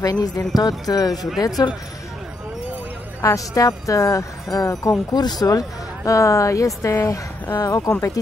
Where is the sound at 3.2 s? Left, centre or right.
Left.